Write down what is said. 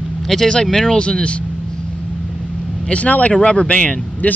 It tastes like minerals in this. It's not like a rubber band. This